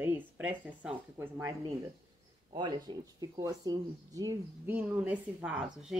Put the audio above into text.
Isso, presta atenção, que coisa mais linda. Olha, gente, ficou assim divino nesse vaso, gente.